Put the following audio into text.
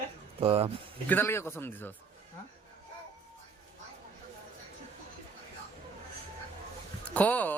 তো কিতা লাগে কসম দিছস? ক।